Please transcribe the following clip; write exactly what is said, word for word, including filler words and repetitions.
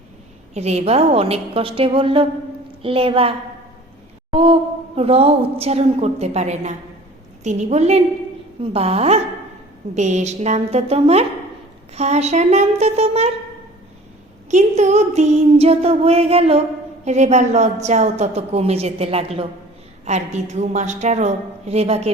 রেবাও অনেক কষ্টে বলল, লেবা। ও র উচ্চারণ করতে পারে না। তিনি বললেন, বাহ, বেশ নাম তো তোমার, খাসা নাম তো তোমার। কিন্তু দিন যত বয়ে গেল রেবার লজ্জাও তত কমে যেতে লাগলো, আর বিধু মাস্টারও রেবাকে।